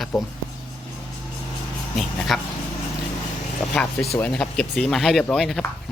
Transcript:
ครับผม นี่นะครับ สภาพสวยๆนะครับ เก็บสีมาให้เรียบร้อยนะครับ